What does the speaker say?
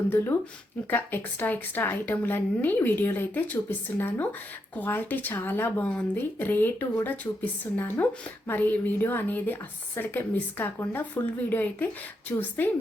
కుందులు, ఇంకా extra extra ఐటములన్నీ వీడియోలో అయితే చూపిస్తున్నాను. క్వాలిటీ చాలా బాగుంది, రేటు కూడా చూపిస్తున్నాను. మరి వీడియో అనేది అస్సలకే మిస్ కాకుండా ఫుల్ వీడియో అయితే చూస్తే.